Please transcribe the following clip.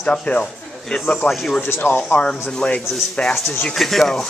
Uphill. It looked like you were just all arms and legs as fast as you could go.